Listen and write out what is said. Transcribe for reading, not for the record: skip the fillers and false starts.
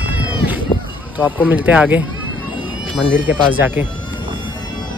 तो आपको मिलते हैं आगे मंदिर के पास जाके।